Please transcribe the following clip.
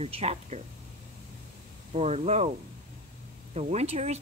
Chapter. For lo, the winter is